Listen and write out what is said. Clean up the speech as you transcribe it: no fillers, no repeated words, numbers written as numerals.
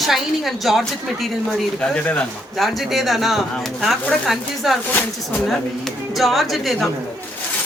Shining and georgette material மாதிரி இருக்கு. ஜார்ஜெட்டே தாங்கம்மா. ஜார்ஜெட்டே தானா? நான் கூட கன்ஃபியூஸாக இருக்கும்னு நினச்சி சொன்னேன். ஜார்ஜெட்டே தான்.